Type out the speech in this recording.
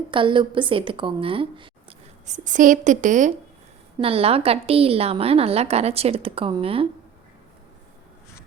கல் உப்பு சேர்த்துக்கோங்க. சேர்த்துட்டு நல்லா கட்டி இல்லாமல் நல்லா கரைச்சி எடுத்துக்கோங்க.